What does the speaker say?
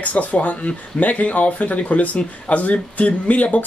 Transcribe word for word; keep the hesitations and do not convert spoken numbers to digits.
Extras vorhanden, Making of hinter den Kulissen. Also die, die Mediabooks.